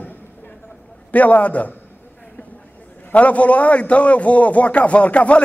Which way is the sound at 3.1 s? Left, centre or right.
Left.